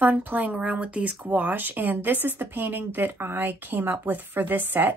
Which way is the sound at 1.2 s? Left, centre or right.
Right.